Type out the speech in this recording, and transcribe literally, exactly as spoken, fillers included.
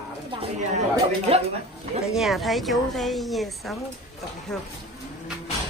Cả nhà thấy chú thấy nhà sống tội không?